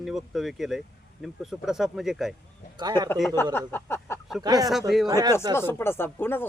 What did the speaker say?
वक्तव्य केलंय, नेमकं सुपडा साप म्हणजे काय? काय अर्थ होतो बरं त्याचा? सुपडा साप हे काय अर्थ कसला सुपडा साप? कोणाचा?